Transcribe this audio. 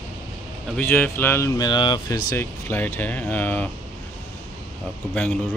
अभी जो है फ़िलहाल मेरा फिर से एक फ़्लाइट है आपको बेंगलुरु।